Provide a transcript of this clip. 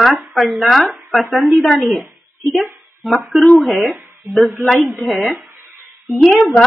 पढ़ना पसंदीदा नहीं है, ठीक है, मकरूह है, डिसलाइक्ड है। ये।